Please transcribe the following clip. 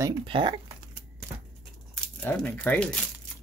Same pack? That would've been crazy.